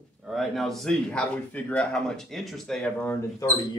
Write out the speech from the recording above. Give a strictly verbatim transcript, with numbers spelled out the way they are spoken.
All right, now Z, how do we figure out how much interest they have earned in thirty years?